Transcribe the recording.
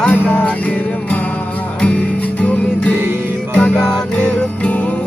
বাগানের মালি, তুমি যেই বাগানের ফুল।